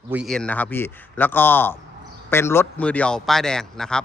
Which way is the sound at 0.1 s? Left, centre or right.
Centre.